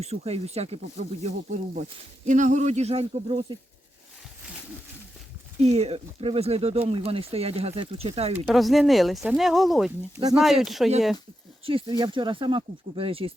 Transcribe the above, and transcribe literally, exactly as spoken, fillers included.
Сухе і всяке, попробуй його порубати. І на городі жалько бросить. І привезли додому, і вони стоять, газету читають. Розлінилися, не голодні. Знають, Так оце я що є. Чисто, я вчора сама кубку перечистила.